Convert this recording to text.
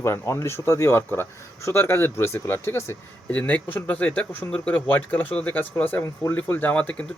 পারেন, অনলি সুতা দিয়ে ওয়ার্ক করা, সুতার কাজের ড্রেস এগুলো, ঠিক আছে। এই যে নেক পোর্শনটা আছে, এটা খুব সুন্দর করে হোয়াইট কালার সুতা দিয়ে কাজ করা আছে এবং ফুললি ফুল জামাতে কিন্তু।